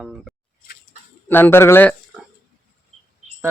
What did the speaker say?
நண்பர்களே.